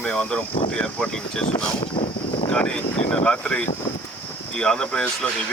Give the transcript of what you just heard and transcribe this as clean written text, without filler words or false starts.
మేమందరం పూర్తి ఏర్పాట్లు చేస్తున్నాము. కానీ నిన్న రాత్రి ఈ ఆంధ్రప్రదేశ్లో హెవీ